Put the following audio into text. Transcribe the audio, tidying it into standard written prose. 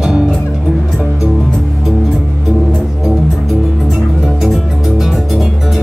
(no speech)